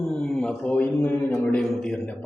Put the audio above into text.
അപ്പോൾ ഇന്ന് നമ്മുടെ മുദീറിന്റെ.